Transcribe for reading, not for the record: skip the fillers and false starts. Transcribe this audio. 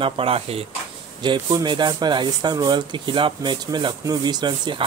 पड़ा है। जयपुर मैदान पर राजस्थान रॉयल्स के खिलाफ मैच में लखनऊ 20 रन से।